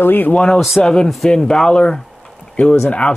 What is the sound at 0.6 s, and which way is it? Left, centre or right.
Speech, centre.